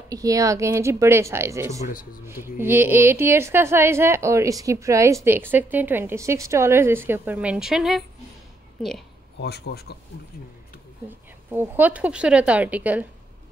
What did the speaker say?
ये आ गए हैं जी बड़े साइजेस। बड़े साइज में तो ये 8 इयर्स का साइज़ है और इसकी प्राइस देख सकते हैं $26 इसके ऊपर मेंशन है। ये ऑशकॉश का बहुत खूबसूरत आर्टिकल।